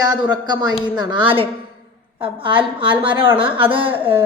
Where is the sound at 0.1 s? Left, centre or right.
Centre.